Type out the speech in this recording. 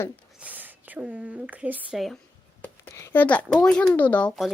좀 그랬어요. 여기다 로션도 넣었거든요.